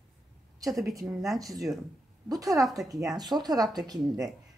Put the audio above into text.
Çatı bitimimden çiziyorum. Bu taraftaki, yani sol taraftakini de.